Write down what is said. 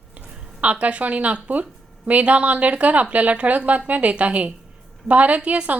आकाशवाणी नागपूर, मेधा नांदेडकर आपल्याला ठळक बातम्या देत आहे. भारतीय.